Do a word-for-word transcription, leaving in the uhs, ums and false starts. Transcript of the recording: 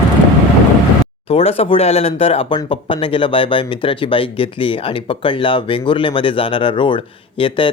थोडासा पुढे आल्यानंतर आपण पप्पांना केलं बाय बाय, मित्राची बाईक घेतली आणि पकडला वेंगुर्लेमध्ये जाणारा रोड. येता.